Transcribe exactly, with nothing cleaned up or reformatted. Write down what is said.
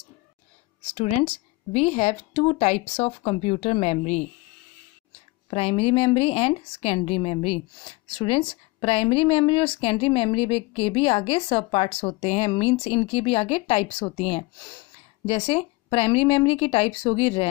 Students, we have two types of computer memory, primary memory and secondary memory. Students, primary memory और secondary memory के भी आगे सब parts होते हैं, मीन्स इनकी भी आगे टाइप्स होती हैं। जैसे प्राइमरी मेमोरी की टाइप्स होगी।